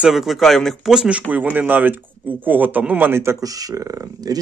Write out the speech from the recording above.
Це викликає в них посмішку, і вони навіть у кого там, ну, в мене також.